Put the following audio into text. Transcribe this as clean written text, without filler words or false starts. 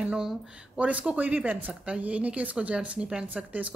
पहनूं। और इसको कोई भी पहन सकता है, ये नहीं कि इसको जेंट्स नहीं पहन सकते, इसको।